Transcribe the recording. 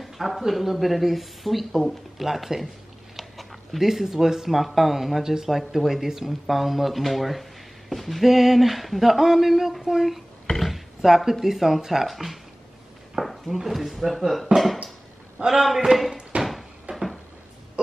I put a little bit of this sweet oat latte. This is what's my foam. I just like the way this one foam up more than the almond milk one. So I put this on top. Let me put this stuff up. Hold on, baby.